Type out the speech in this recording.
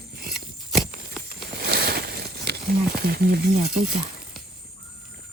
งานแตกเงียบๆเลยจ้ะ